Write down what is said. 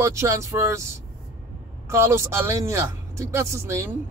Transfers, Carlos Alenia, I think that's his name.